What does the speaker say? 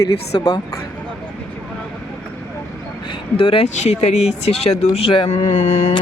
Собак. До речі, італійці ще дуже.